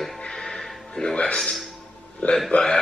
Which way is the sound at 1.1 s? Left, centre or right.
Left.